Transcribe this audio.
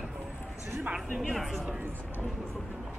只是马路对面而已。